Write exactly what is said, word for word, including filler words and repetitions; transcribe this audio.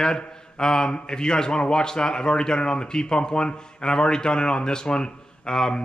Um, if you guys wanna watch that, I've already done it on the P-pump one, and I've already done it on this one. Um,